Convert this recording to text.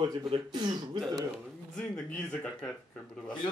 Типа так выстрелил, дзынь, гильза какая-то, как будто бы.